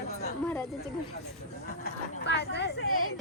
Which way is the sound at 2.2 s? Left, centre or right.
Left.